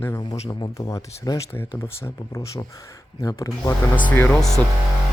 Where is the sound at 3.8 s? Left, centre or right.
Left.